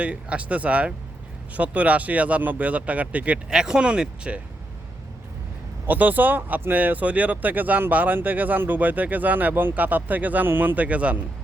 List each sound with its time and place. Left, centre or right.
0.0 s speech: centre
3.5 s speech: centre
5.8 s speech: right